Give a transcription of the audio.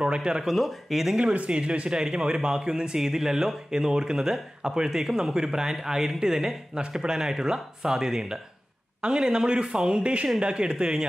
Product ഇറക്കുന്നു, ഏതെങ്കിലും ഒരു സ്റ്റേജിൽ വെച്ചിട്ടായിരിക്കും അവർ ബാക്കിയൊന്നും ചെയ്തില്ലല്ലോ എന്ന് ഓർക്കുന്നത്. അപ്പോഴത്തേക്കും നമുക്കൊരു ബ്രാൻഡ് ഐഡൻറ്റിറ്റി തന്നെ നഷ്ടപ്പെടാനായിട്ടുള്ള സാധ്യതയുണ്ട്. അങ്ങനെ നമ്മളൊരു ഫൗണ്ടേഷൻ ഉണ്ടാക്കി എടുത്തു കഴിഞ്ഞാൽ